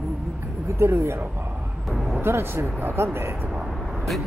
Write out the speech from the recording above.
受けてるやろか。おとなしいのかあかんでとか。え。